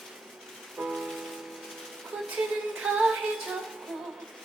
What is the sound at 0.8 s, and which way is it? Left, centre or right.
Music, centre.